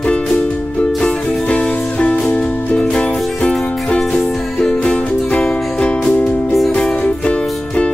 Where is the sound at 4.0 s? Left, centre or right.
Centre; by 6.5 s left.